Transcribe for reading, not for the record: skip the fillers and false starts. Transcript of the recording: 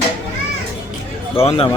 బాగుందా?